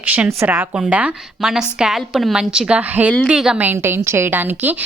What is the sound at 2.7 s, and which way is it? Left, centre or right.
Speech, right.